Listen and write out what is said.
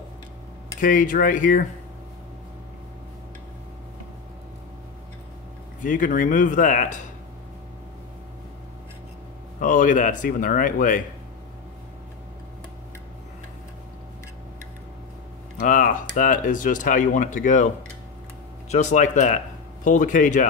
cage right here. If you can remove that, oh, look at that, it's even the right way. Ah, that is just how you want it to go. Just like that. Pull the cage out.